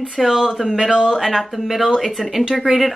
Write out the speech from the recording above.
Until the middle, and at the middle it's an integrated